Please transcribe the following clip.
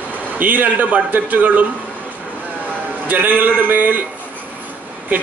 ഈ രണ്ട് ബഡ്ജറ്റുകളും ജനങ്ങളുടെ മേൽ.